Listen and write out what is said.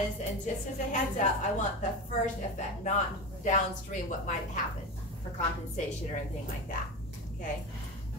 And just as a heads up, I want the first effect, not downstream what might happen for compensation or anything like that, okay?